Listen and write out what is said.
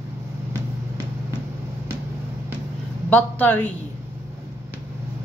بطارية.